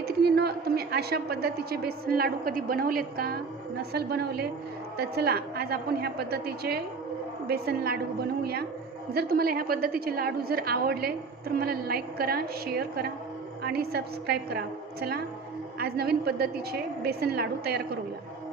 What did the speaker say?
मैत्रिणींनो, तुम्ही अशा पद्धतीचे बेसन लाडू कधी बनवलेत का? नसल बनवले तर चला आज आपण ह्या पद्धतीचे बेसन लाडू बनवूया. जर तुम्हाला ह्या पद्धतीचे लाडू जर आवडले तर मला लाईक करा, शेअर करा आणि सबस्क्राईब करा. चला आज नवीन पद्धतीचे बेसन लाडू तयार करूया.